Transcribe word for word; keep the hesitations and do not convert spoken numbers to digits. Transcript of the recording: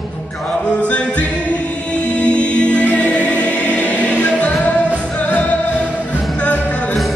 Não cabes em ti a dança naquela.